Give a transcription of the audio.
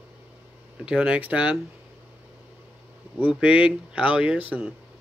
Until next time, Woo Pig, Howlius, and